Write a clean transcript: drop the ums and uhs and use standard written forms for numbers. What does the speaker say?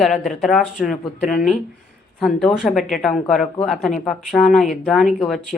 గల ధృతరాష్ట్రుని పుత్రుని సంతోషపెట్టడం కొరకు అతని పక్షాన యుద్ధానికి వచ్చి.